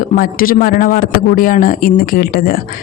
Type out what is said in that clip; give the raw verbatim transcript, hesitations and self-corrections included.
മറ്റൊരു മരണവാർത്ത കൂടിയാണ് ഇന്ന് കേട്ടത്.